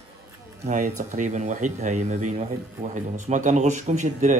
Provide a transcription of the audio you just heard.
ها هي تقريبا واحد، ها هي ما بين واحد وواحد ونص. ما كنغشكمش الدراري.